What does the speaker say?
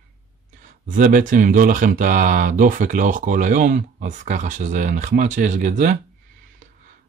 זה בעצם ימדוד לכם את הדופק לאורך כל היום, אז ככה שזה נחמד שיש את זה.